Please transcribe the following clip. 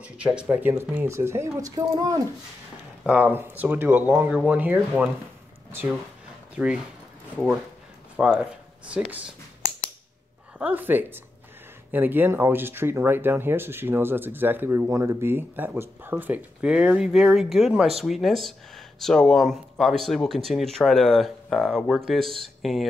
She checks back in with me and says, hey, what's going on? So we'll do a longer one here. 1, 2, 3, 4, 5, 6. Perfect. And again, always just treating right down here so she knows that's exactly where we want her to be. That was perfect. Very, very good, my sweetness. So obviously we'll continue to try to work this and